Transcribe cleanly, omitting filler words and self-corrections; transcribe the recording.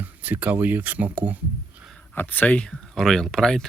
Цікавої в смаку. А цей Royal Pride.